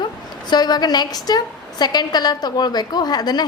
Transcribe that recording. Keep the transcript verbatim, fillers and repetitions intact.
So ಇವಾಗ next second colour ತೊಗೊಳ್ಬೇಕು. ಅದನ್ನು.